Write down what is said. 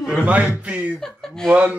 There might be one.